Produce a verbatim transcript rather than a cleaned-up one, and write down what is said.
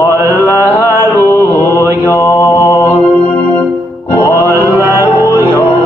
Alleluja, Alleluja.